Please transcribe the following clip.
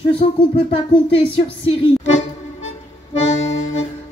Je sens qu'on peut pas compter sur Siri.